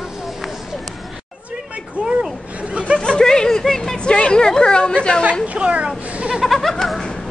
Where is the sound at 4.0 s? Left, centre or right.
Left.